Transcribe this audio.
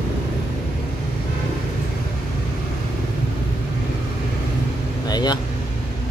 Đấy nhá.